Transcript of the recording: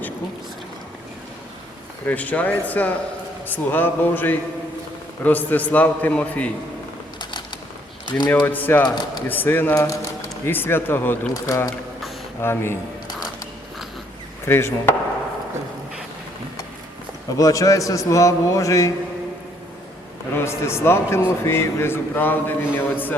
Хрещається слуга Божий Ростислав Тимофій. В ім'я Отця і Сина, і Святого Духа. Амінь. Крижмо. Облачається слуга Божий Ростислав Тимофій в ризу правди в ім'я Отця.